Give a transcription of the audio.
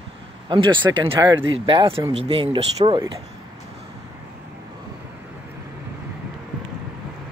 I'm just sick and tired of these bathrooms being destroyed.